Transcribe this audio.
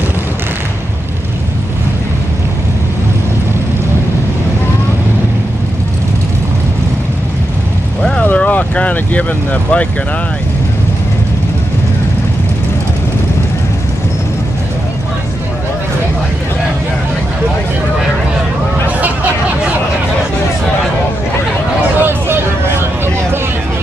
Well, they're all kind of giving the bike an eye.